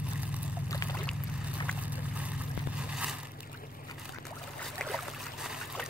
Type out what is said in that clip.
(no speech)